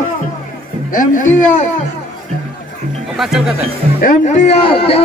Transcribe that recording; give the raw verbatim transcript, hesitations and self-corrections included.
M T R. ओका चल कहते M T R.